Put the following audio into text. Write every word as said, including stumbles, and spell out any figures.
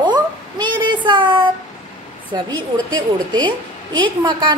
मेरे साथ। सभी उड़ते उड़ते एक मकान।